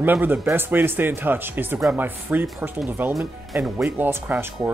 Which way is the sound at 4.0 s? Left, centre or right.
Right.